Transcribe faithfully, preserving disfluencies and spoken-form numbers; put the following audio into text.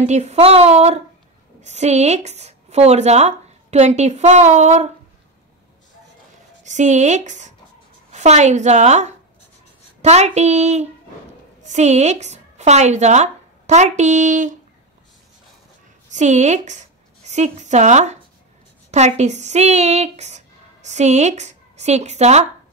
Twenty-four. Six fours are twenty-four. Six fives are thirty. Six fives are thirty. Six six are thirty-six. Six six are.